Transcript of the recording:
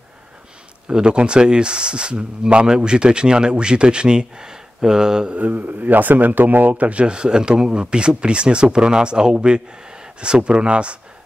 Dokonce i máme užitečný a neužitečný. Já jsem entomolog, takže plísně jsou pro nás a houby jsou pro nás.